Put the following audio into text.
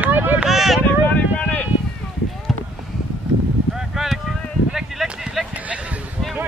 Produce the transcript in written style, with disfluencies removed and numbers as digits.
Run it, run it, run it. Go, Lexi, Lexi, Lexi, Lexi.